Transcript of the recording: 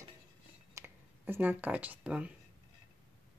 Знак качества.